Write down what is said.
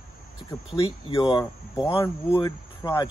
To complete your barnwood project.